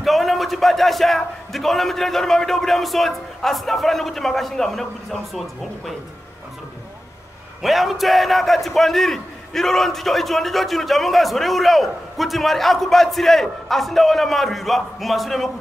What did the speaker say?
Ndikaona muchibata shaya, ndikaona muchiratidza kuti mavida kubuda musodzi, asi ndafara nekuti makashinga, hamuna kubudisa musodzi. Hongu kwete. Pamusoro penyu. Mweya Mutsvene akati kwandiri, iroro ndicho, icho ndicho chinhu chamungazoreurirawo kuti Mwari akubatsirei, asi ndaona marwirwa mumashure.